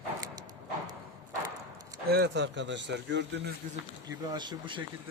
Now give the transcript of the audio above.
Evet arkadaşlar, gördüğünüz gibi aşı bu şekilde.